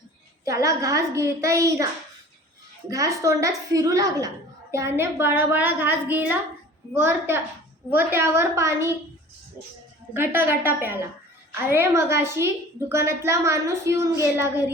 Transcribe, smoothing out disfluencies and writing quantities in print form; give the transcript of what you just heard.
त्याला घास गिळता येईना. घास तोंडात फिरू लागला. त्याने बळाबळा घास गिळला व त्यावर पाणी घटाघटा प्याला. अरे, मगाशी दुकानातला माणूस येऊन गेला घरी.